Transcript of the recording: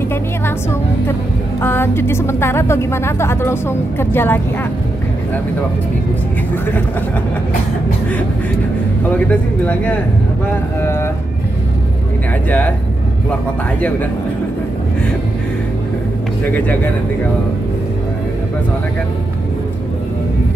Ini langsung cuti sementara atau gimana, atau langsung kerja lagi, A? Saya minta waktu seminggu sih. Kalau kita sih bilangnya apa, ini aja, keluar kota aja udah. Jaga-jaga nanti kalau apa, soalnya kan.